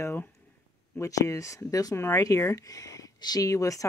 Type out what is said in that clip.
Which is this one right here. She was